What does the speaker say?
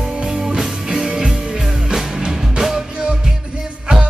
He's near. Hold you in his arms.